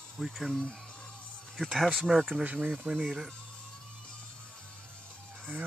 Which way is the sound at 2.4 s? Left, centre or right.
Right.